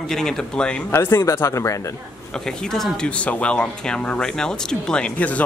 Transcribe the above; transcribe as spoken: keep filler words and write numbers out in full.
I'm getting into Blame. I was thinking about talking to Brandon. Okay, he doesn't do so well on camera right now. Let's do Blame. He has his own.